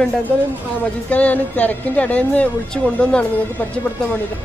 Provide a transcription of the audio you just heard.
എന്തായാലും മജീദ് ഖാനെ ഞാൻ തിരക്കിന്റെ ഇടയിൽ നിന്ന് വിളിച്ചു കൊണ്ടുവന്നാണ് നിങ്ങൾക്ക് പരിചയപ്പെടുത്താൻ വേണ്ടിയിട്ട്.